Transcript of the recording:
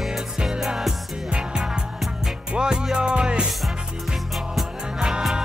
Why,